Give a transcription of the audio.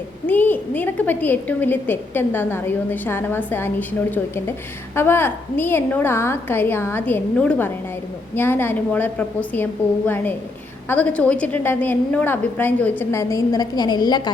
നിനക്ക് പറ്റിയ ഏറ്റവും വലിയ തെറ്റെന്താണെന്ന് അറിയുമെന്ന് ഷാനവാസ് അനീഷിനോട് ചോദിക്കുന്നുണ്ട്. അപ്പോൾ നീ എന്നോട് ആ കാര്യം ആദ്യം എന്നോട് പറയണമായിരുന്നു. ഞാൻ അനുമോളെ പ്രപ്പോസ് ചെയ്യാൻ പോവുകയാണ് അതൊക്കെ ചോദിച്ചിട്ടുണ്ടായിരുന്നു, എന്നോട് അഭിപ്രായം ചോദിച്ചിട്ടുണ്ടായിരുന്നു, നിനക്ക് ഞാൻ എല്ലാ